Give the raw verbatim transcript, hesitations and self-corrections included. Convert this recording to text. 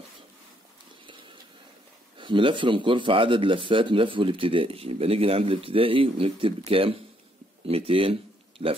ملف رمكورف عدد لفات ملفه الابتدائي، يبقى نيجي عند الابتدائي ونكتب كام؟ ميتين لفة.